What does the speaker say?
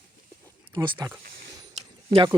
Ось так. Дякую.